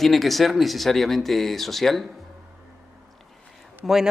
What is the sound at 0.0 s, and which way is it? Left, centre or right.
Speech, centre.